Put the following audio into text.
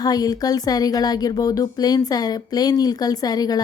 Ilkal ಸ್ಯಾರಿಗಳಾಗಿರ್ಬೋದು, plane Ilkal ಸ್ಯಾರಿಗಳ.